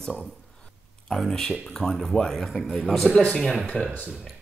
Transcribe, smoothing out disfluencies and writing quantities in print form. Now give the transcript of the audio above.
sort of ownership kind of way. I think they love it. It's a blessing and a curse, isn't it?